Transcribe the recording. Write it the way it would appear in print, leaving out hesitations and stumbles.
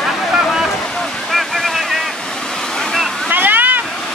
海伦。